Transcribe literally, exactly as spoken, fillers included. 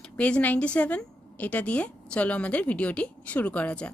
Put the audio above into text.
Page ninety seven, এটা দিয়ে চলো আমাদের ভিডিওটি শুরু করা যাক।